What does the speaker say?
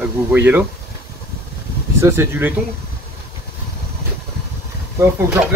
Que vous voyez là. Puis ça, c'est du laiton. Ça, faut que je regarde.